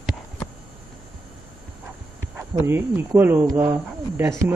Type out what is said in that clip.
और ये इक्वल होगा डेसिमल।